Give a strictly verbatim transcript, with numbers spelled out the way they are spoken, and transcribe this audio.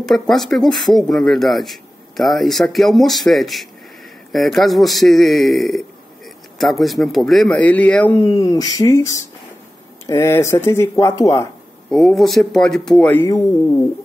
Quase pegou fogo, na verdade, tá? Isso aqui é o MOSFET. É, caso você tá com esse mesmo problema, ele é um X setenta e quatro A. Ou você pode pôr aí o